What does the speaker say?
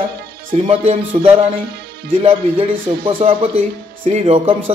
Shrimati M Sudharani, ଜିଲ୍ଲା BJD ଉପସଭାପତି ଶ୍ରୀ ରକମ।